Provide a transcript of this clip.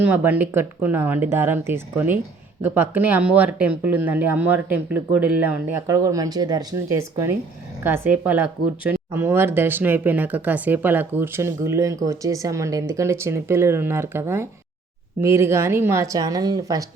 మా బండికి కట్టుకున్నామండి దారం తీసుకొని. ఇంకా పక్కనే అమ్మవారి టెంపుల్ ఉందండి. అమ్మవారి టెంపుల్కి కూడా వెళ్ళామండి. అక్కడ కూడా మంచిగా దర్శనం చేసుకొని కాసేపు అలా కూర్చొని, అమ్మవారి దర్శనం అయిపోయినాక కాసేపు అలా కూర్చొని గుళ్ళో ఇంకా వచ్చేసామండి. ఎందుకంటే చిన్నపిల్లలు ఉన్నారు కదా. మీరు కానీ మా ఛానల్ని ఫస్ట్.